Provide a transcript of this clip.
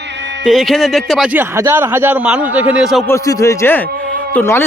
তো এখানে দেখতে পাচ্ছি হাজার হাজার মানুষ এখানে এসে উপস্থিত হয়েছে। তো নলেজ।